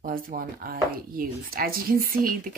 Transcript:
was the one I used. As you can see, the